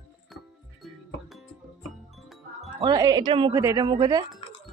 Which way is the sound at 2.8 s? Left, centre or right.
Centre.